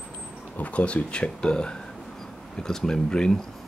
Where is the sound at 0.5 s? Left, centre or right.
Left.